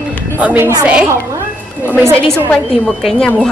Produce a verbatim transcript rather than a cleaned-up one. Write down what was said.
Bọn mình sẽ Bọn mình sẽ đi xung quanh tìm một cái nhà màu.